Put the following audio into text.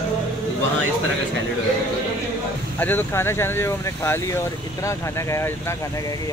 वहाँ इस तरह का सैलेड होगा। अच्छा, तो खाना शाना जो हमने खा लिया और इतना खाना खाया, इतना खाना खाया कि।